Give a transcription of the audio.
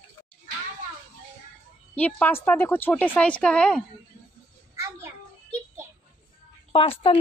ये पास्ता देखो छोटे साइज का है। पास्ता।